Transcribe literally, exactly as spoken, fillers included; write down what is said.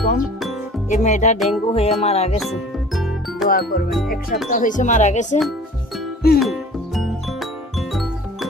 এই মেয়েটা ডেঙ্গু হয়ে মারা গেছে, দোয়া করবেন। এক সপ্তাহ হয়েছে মারা গেছে।